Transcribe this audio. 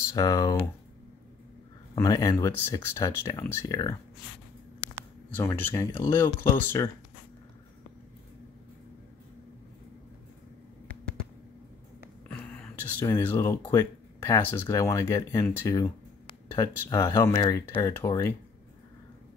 So I'm going to end with 6 touchdowns here. So we're just going to get a little closer. Just doing these little quick passes because I want to get into Hail Mary territory.